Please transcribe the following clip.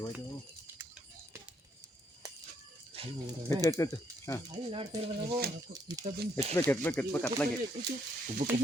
ಎತ್ತು ಎತ್ತು ಎತ್ತು. ಹಾಂ, ಎತ್ಬೇಕು ಎತ್ಬೇಕು ಎತ್ಬೇಕು ಅತ್ಲಾಗೆ. ಉಬ್ಬಕ್ಕೆ.